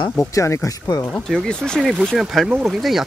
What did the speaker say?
먹지 않을까 싶어요. 여기 수심이 보시면 발목으로 굉장히